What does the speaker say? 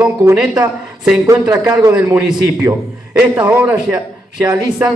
Cuneta se encuentra a cargo del municipio. Estas obras realizan.